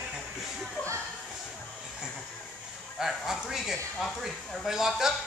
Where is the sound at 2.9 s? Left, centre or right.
Centre.